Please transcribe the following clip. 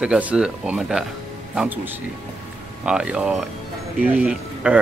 这个是我们的党主席啊，有1、2。